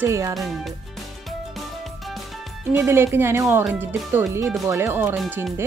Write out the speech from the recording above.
ചെയ്യാറുണ്ട്. ഇനി ഇതിലേക്ക് ഞാൻ ഓറഞ്ചിന്റെ തൊലി ഇതുപോലെ ഓറഞ്ചിന്റെ